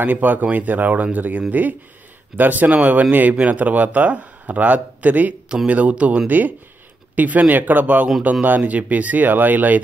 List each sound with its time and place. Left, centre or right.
0.0 s speech: right